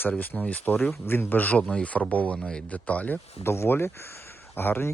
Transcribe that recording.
Сервісну історію. Він без жодної фарбованої деталі, доволі гарній.